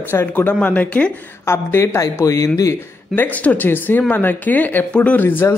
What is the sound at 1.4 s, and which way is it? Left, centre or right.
Speech, left.